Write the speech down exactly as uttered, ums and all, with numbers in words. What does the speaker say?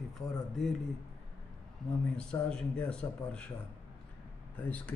E fora dele, uma mensagem dessa parshá. Está escrito.